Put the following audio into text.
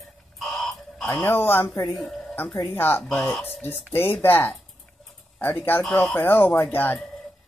I know I'm pretty hot, but just stay back. I already got a girlfriend. Oh my god.